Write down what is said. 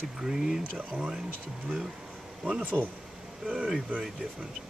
To green, to orange, to blue. Wonderful. Very, very different.